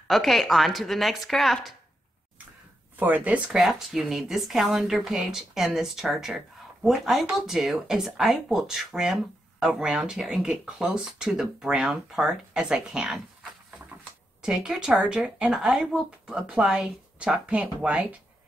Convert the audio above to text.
Okay, on to the next craft. For this craft, you need this calendar page and this charger. What I will do is I will trim around here and get close to the brown part as I can. Take your charger and I will apply chalk paint white.